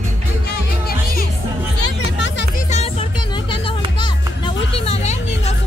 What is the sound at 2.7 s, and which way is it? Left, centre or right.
Music, left.